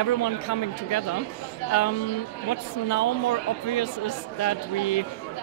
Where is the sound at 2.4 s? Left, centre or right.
Left.